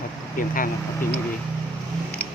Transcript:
เปลี่ยนข้างครับปิ้งให้ดี